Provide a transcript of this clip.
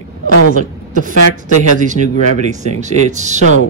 Oh, the fact that they have these new gravity things, it's so